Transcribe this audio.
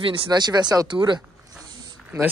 Vini, se nós tivesse altura, nós